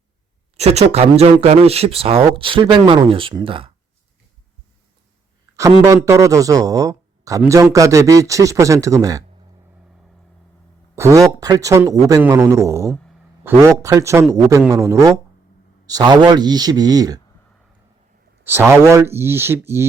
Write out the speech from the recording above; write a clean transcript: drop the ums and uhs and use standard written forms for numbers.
최초 감정가는 14억 700만 원이었습니다. 한 번 떨어져서 감정가 대비 70% 금액 9억 8,500만 원으로 9억 8,500만 원으로 4월 22일